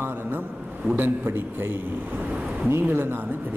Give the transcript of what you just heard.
காரணம் உடன்படிக்கை. நீங்களும் நானும் கிடையாது.